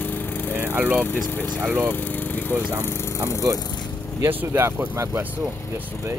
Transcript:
And I love this place. I love it because I'm good. Yesterday I cut my grass too. Yesterday.